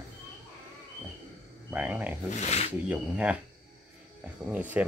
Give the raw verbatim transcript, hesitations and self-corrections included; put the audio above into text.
Bản này hướng dẫn sử dụng ha, cũng như xem.